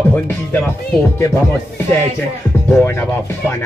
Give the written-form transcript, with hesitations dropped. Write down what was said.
Bontisa ba foke ba moseje bona bafana.